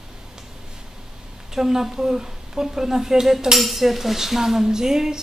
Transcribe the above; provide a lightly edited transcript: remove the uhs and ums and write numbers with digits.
Темно-пурпурно-фиолетовый цвет толщина 0,9.